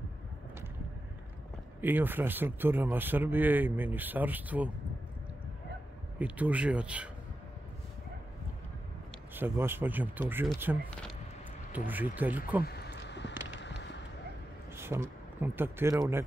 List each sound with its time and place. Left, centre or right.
1.8 s speech: centre
6.1 s speech: centre
9.3 s speech: centre
12.6 s a sound: left
13.6 s fireworks: left
14.8 s speech: centre